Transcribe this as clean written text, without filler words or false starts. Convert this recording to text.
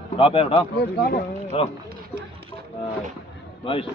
उठाओ पैर उठाओ, चलो। बस।